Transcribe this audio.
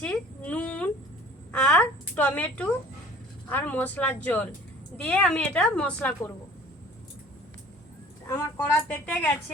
নুন আর টমেটো আর মশলার জল দিয়ে আমি এটা মশলা করব। আমার কড়া তেতে গেছে।